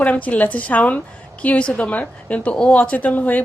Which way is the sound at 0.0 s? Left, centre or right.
Left.